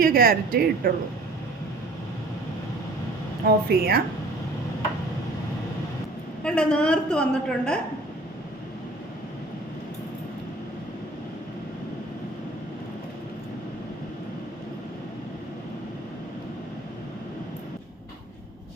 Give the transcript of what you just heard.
Carrot ഇട്ടുള്ളൂ. Of ചെയ്യാം. കണ്ടോ, നേർത്ത് വന്നിട്ടുണ്ട്.